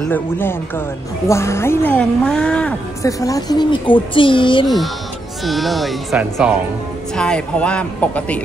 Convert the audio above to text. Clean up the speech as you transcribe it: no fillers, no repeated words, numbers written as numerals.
เลยอุ้ยแรงเกิน ว้ายแรงมาก Sephora ที่นี่มีกูจีน ซื้อเลย 120,000 ใช่ เพราะว่าปกติ